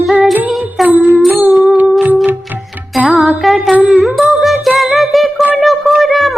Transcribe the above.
భరితమ్ము ప్రాకటంబుగ జలధి కొనుకుర.